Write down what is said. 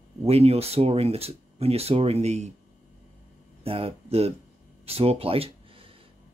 When you're sawing the saw plate,